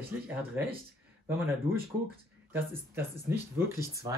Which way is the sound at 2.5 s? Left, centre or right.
Centre.